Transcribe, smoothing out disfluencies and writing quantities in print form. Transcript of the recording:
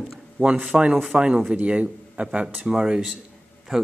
One final, final video about tomorrow's Poetry.